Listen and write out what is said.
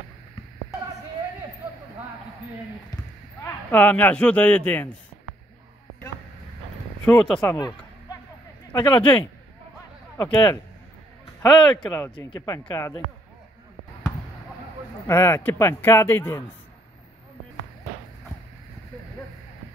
Ah, me ajuda aí, Denis. Chuta, Samuca. Vai, Claudinho. Ó, Kelly. Ai, Claudinho, que pancada, hein? Ah, que pancada, hein, Denis?